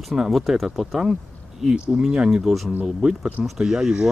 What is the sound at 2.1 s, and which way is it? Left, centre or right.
Speech, centre.